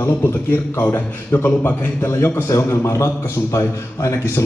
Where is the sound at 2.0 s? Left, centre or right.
Left.